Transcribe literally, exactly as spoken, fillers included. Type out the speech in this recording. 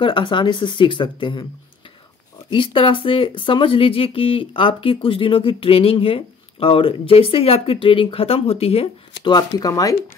आसानी से सीख सकते हैं। इस तरह से समझ लीजिए कि आपकी कुछ दिनों की ट्रेनिंग है और जैसे ही आपकी ट्रेनिंग ख़त्म होती है तो आपकी कमाई।